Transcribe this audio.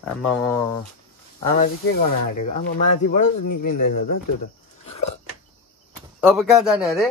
आमा, आमा चाहिँ के गर्न आँटेको? आमा माथिबाट निक्लिँदैछ त त्यो त। अब कहाँ जाने अरे?